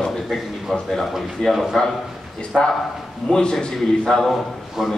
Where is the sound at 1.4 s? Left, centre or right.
Centre.